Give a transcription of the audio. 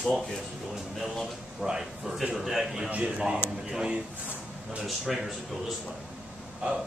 Bulkheads that go in the middle of it. Right. For fit the deck and the bottom, rigidity in between. Yeah. And then there's stringers that go this way. Oh.